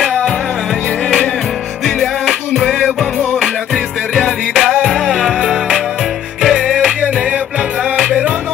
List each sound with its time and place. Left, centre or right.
2.0 s music: centre
4.8 s music: centre